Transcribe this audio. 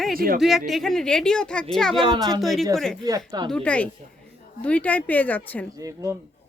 এটি দুই একটা এখানে রেডিও থাকছে, আবার হচ্ছে তৈরি করে দুইটাই পেয়ে যাচ্ছেন। এগুলো।